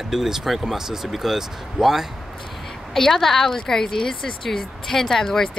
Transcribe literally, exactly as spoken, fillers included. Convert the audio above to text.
Do this prank on my sister because why? Y'all thought I was crazy. His sister's ten times worse than